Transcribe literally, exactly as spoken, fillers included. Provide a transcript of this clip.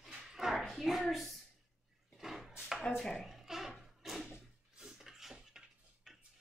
All right, here's, okay.